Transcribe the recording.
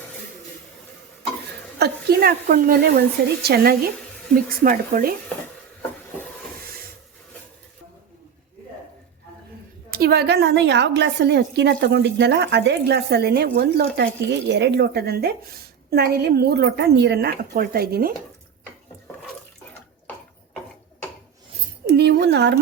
ಅಕ್ಕಿನ ಹಾಕ್ಕೊಂಡ್ಮೇಲೆ ಒಂದ್ಸರಿ ಚೆನ್ನಾಗಿ ಮಿಕ್ಸ್ ಮಾಡ್ಕೊಳ್ಳಿ. ಇವಾಗ ನಾನು ಯಾವ ಗ್ಲಾಸಲ್ಲಿ ಅಕ್ಕಿನ ತಗೊಂಡಿದ್ನಲ್ಲ, ಅದೇ ಗ್ಲಾಸಲ್ಲೇ ಒಂದು ಲೋಟ ಅಕ್ಕಿಗೆ 2 ಲೋಟದಂತೆ ನಾನಿಲ್ಲಿ 3 ಲೋಟ ನೀರನ್ನು ಹಾಕ್ಕೊಳ್ತಾ ಇದ್ದೀನಿ. ನೀವು ನಾರ್ಮಲ್.